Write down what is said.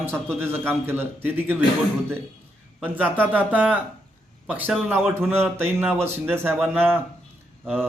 सातपुतेचं काम केलं, ते देखील रिपोर्ट होते. पण जाता जाता पक्षाला नावं ठेवणं, ताईंना व शिंदेसाहेबांना.